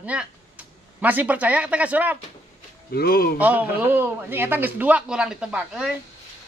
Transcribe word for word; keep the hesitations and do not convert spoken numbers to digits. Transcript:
Nya. Masih percaya kita ka sulap? Belum. Oh, belum. Ini eta geus dua kurang ditebak euy.